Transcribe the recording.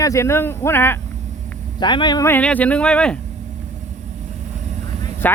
เส้นหนึ่งหัวหน้า สายไม้ ไม้เนี่ยเส้นหนึ่งไว้